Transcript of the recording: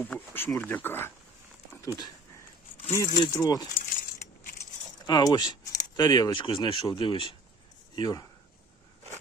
Шмурдяка. Тут мідний дрот. А, ось тарілочку знайшов, дивись, Юр.